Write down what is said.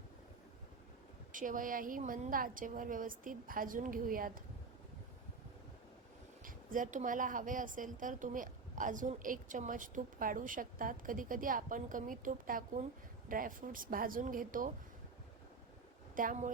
शेवयाही मंद आचेवर व्यवस्थित भाजून घेऊयात. जर तुम्हाला हवे असेल तर तुम्ही अजून एक चम्मच तूप वाढवू शकतात. कधीकधी आपण कमी तूप टाकून ड्रायफ्रूट्स भाजून घेतो, त्यामुळे.